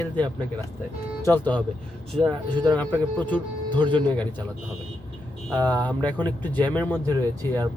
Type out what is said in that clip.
দিয়ে আপনাকে রাস্তায় চলতে হবে। সুতরাং আপনাকে প্রচুর ধৈর্য নিয়ে গাড়ি চালাতে হবে। আমরা এখন একটু জ্যামের মধ্যে রয়েছি।